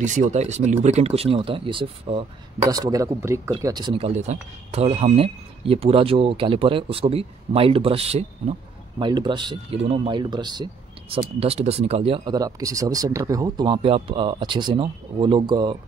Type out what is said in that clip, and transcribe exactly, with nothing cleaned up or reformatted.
Greasy होता है, इसमें ल्यूब्रिकेंट कुछ नहीं होता है, ये सिर्फ डस्ट वगैरह को ब्रेक करके अच्छे से निकाल देता है। थर्ड, हमने ये पूरा जो कैलिपर है उसको भी माइल्ड ब्रश से, है ना, माइल्ड ब्रश से, ये दोनों माइल्ड ब्रश से सब डस्ट इधर से निकाल दिया। अगर आप किसी सर्विस सेंटर पे हो तो वहाँ पे आप अच्छे से ना वो लोग।